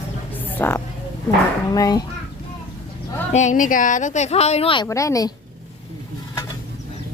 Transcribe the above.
สับมาข้างใน แดงนี่ก็ตั้งแต่ข้าวหน่อยพอได้นี่